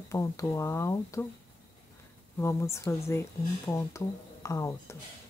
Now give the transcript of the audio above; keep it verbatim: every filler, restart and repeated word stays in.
Ponto alto, vamos fazer um ponto alto.